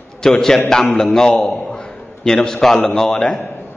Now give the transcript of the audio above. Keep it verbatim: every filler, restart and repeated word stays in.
ចូលចិត្តដាំល្ង ញ៉ែស្គាល់ល្ងដែរ?